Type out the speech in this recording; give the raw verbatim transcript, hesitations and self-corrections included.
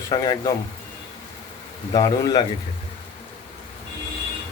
সঙ্গে একদম দারুণ লাগে খেতে।